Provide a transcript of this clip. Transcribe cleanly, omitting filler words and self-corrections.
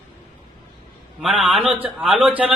మన ఆలోచన.